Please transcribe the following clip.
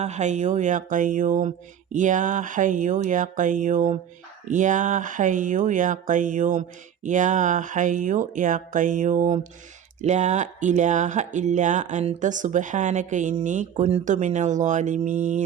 ഹയ്യു യാ ഖയ്യൂം, യാ ഹയ്യു യാ ഖയ്യൂം, യാ ഹയ്യു യാ ഖയ്യൂം, യാ ഹയ്യു യാ ഖയ്യൂം. ലാ ഇലാഹ ഇല്ലാ അൻത സുബ്ഹാനക ഇന്നി കുൻതു മിനൽ ളാലിമീൻ.